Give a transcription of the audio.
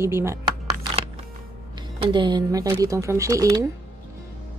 Baby Matte. And then, meron tayo dito from Shein.